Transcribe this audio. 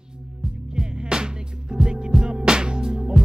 You can't handle niggas 'cause they get dumb.